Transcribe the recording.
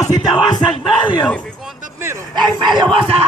Si te vas en medio, en medio vas a